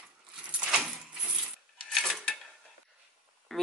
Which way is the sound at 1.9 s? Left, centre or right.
Centre.